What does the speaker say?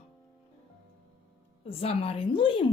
Замаринуємо.